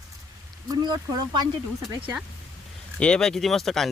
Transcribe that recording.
गुन्हीवर थोडं पानचट ऊसापेक्षा. हे बाय, किती मस्त कांदे.